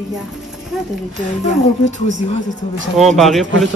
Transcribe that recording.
نداره جایی. من قربون توضیحات تو بشم. بقیه پول.